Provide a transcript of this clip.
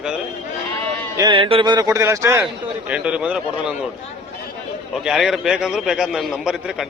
ಬೇಕಾದ್ರೆ ಏನು 8:30 ಬಂದ್ರೆ ಕೊಡ್ತಿಲ್ಲ ಅಷ್ಟೇ? 8:30 ಬಂದ್ರೆ ಕೊಡ್ತಾನ ನೋಡ್ರಿ. ಓಕೆ, ಯಾರಿಗಾರ ಬೇಕಂದ್ರೆ ಬೇಕಾದ್ರೆ ನನ್ನ ನಂಬರ್ ಇದ್ರೆ.